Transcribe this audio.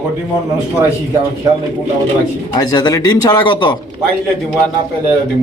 ডিম অন্য সরাইছি, আমার খেয়াল নেই কোনটা আমাদের রাখছি। আচ্ছা, তাহলে ডিম ছাড়া কত? পাইলে দিব আর না পাইলে দিব।